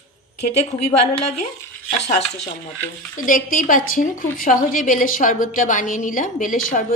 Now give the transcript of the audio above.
খেতে খুবই ভালো লাগে আর স্বাস্থ্যসম্মত। তো দেখতেই পাচ্ছেন খুব সহজে বেলের শরবতটা বানিয়ে নিলাম। বেলের শরবত।